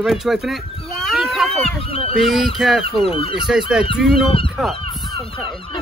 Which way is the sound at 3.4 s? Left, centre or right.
Centre.